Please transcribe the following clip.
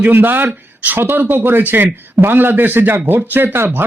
মজুমদার সতর্ক করেছেন, বাংলাদেশে যা ঘটছে তা।